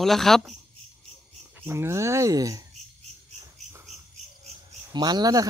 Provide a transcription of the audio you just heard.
แล้วครับ เงย มันแล้วนะ